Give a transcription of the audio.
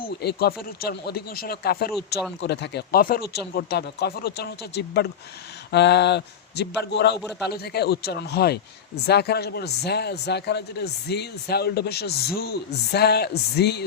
এই কফের উচ্চারণ অধিকাংশ লোক কাফের উচ্চারণ করে থাকে, কফের উচ্চারণ করতে হবে। কফের উচ্চারণ হচ্ছে জিহ্বার গোড়া উপরে তালু থেকে উচ্চারণ হয়। জা খারা জবর ঝা, জা খারা জের জি, ঝা উল্টো পেশ ঝু, ঝা জি।